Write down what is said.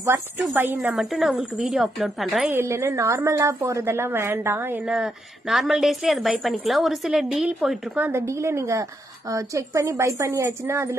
Worth to பைன்னா மட்டும் நான் உங்களுக்கு வீடியோ அப்லோட் பண்ணுறேன். இல்லைன்னா நார்மலாக போகிறதெல்லாம் வேண்டாம். ஏன்னா நார்மல் டேஸ்லேயே அதை பை பண்ணிக்கலாம். ஒரு சில டீல் போயிட்டுருக்கோம், அந்த டீலை நீங்கள் செக் பண்ணி பை பண்ணியாச்சுன்னா அதில்.